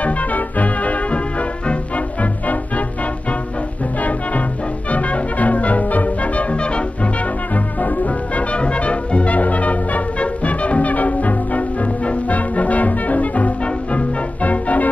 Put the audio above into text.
(no speech)